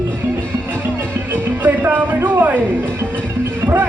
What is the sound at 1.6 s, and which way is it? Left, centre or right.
Music, right.